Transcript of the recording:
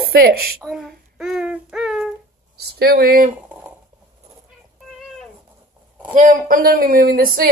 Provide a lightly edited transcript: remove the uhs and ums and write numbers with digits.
Fish. Stewie. Yeah, I'm gonna be moving this. See.